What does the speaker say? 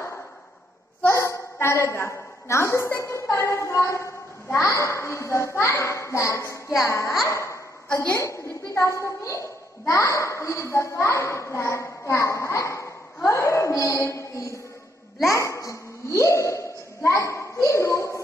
First paragraph. Now the second paragraph. That is a fat black cat. Again, repeat after me. That is a fat black cat. Her name is Blackie. Blackie looks